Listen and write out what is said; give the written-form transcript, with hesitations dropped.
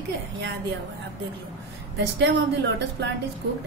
ठीक है, यहाँ दिया हुआ है, आप देख लो। The stem of the lotus plant is cooked.